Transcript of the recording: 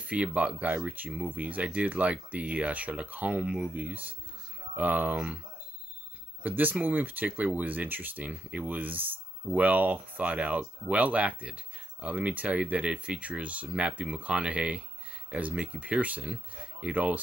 About Guy Ritchie movies. I did like the Sherlock Holmes movies. But this movie in particular was interesting. It was well thought out, well acted. Let me tell you that it features Matthew McConaughey as Mickey Pearson. It also